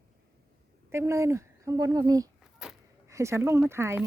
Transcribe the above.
เต็มเลยเนอะข้างบนก็มี ให้ฉันลงมาถ่ายเนี่ย